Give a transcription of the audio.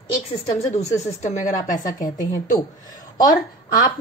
एक सिस्टम से दूसरे सिस्टम में अगर आप ऐसा कहते हैं तो। और आप।